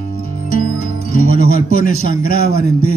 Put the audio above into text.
Como los galpones sangraban en vez